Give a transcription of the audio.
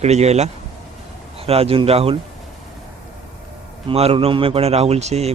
નીકળી ગયેલા રાજુ ને રાહુલ. મારું નામ પણ રાહુલ છે. એ.